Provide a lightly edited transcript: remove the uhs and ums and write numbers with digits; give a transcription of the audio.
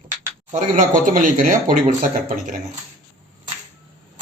பாருங்க, நான் கொத்தமல்லி கறியாக பொடி பொடிசாக கட் பண்ணிக்கிறேங்க.